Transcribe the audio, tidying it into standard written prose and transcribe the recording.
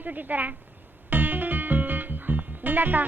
சுட்டி தரேன். இந்தாக்கா.